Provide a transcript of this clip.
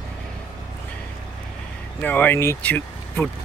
Now I need to put